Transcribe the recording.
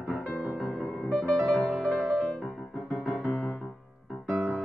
(no speech)